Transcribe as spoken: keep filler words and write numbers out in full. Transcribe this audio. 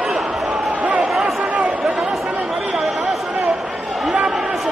No, de cabeza no, de cabeza no, María, de cabeza no. Cuidado con eso.